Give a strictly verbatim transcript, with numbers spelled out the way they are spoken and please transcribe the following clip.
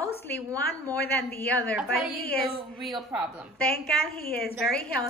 Mostly one more than the other, but I'll tell you he is the real problem. Thank God he is very healthy.